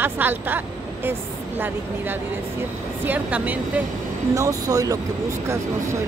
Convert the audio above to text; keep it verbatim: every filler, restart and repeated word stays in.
Más alta es la dignidad y decir, ciertamente no soy lo que buscas, no soy.